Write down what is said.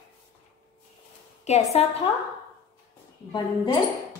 कैसा था? बंदर।